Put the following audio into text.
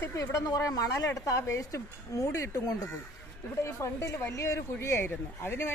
ഇവിടെ നിന്ന് കുറേ മണലെടുത്ത് ആ വേസ്റ്റ് മൂടിയിട്ടും കൊണ്ടുപോയി. ഇവിടെ ഈ ഫ്രണ്ടിൽ വലിയൊരു കുഴിയായിരുന്നു. അതിന്.